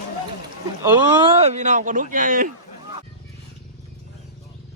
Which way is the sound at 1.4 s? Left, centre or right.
Centre.